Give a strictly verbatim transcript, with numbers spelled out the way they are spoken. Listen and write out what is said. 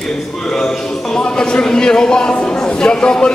Міської ради шостого Громада Чернігова, яка